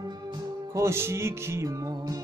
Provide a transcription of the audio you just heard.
こしきも。